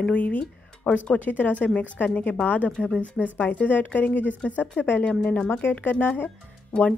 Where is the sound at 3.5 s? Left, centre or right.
Left.